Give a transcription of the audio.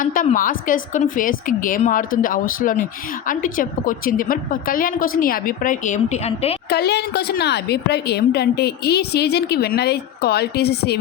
అంతా మాస్క్ వేసుకుని ఫేస్కి గేమ్ ఆడుతుంది హౌస్లోని అంటూ చెప్పుకొచ్చింది. మరి కళ్యాణ్ కోసం నీ అభిప్రాయం ఏమిటి అంటే, కళ్యాణ్ కోసం నా అభిప్రాయం ఏమిటంటే ఈ సీజన్కి విన్నర్ క్వాలిటీస్.